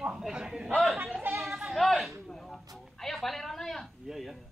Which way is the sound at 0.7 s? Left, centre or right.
Centre.